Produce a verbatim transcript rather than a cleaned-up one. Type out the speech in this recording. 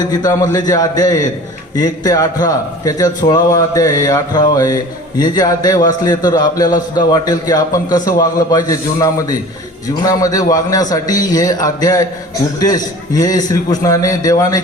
गीतामधले जे अध्याय आहेत एक ते अठरा, त्याच्यात सोळावा अध्याय आहे, अठरावा आहे. हे जे अध्याय वाचले तर आपल्याला सुद्धा वाटेल की आपण कसं वागलं पाहिजे जीवनामध्ये. जीवनामध्ये वागण्यासाठी हे अध्याय, उपदेश हे श्रीकृष्णाने, देवाने.